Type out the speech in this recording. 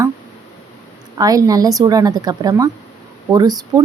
Oil நல்லா சூடானதுக்கப்புறமா ஒரு ஸ்பூன்.